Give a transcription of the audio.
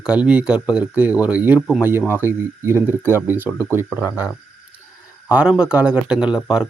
கல்வியை கற்பதற்கு ஒரு ஈர்ப்பு மையமாக இது இருந்திருக்கு அப்படின்னு சொல்லிட்டு குறிப்பிடுறாங்க. ஆரம்ப காலகட்டங்களில்.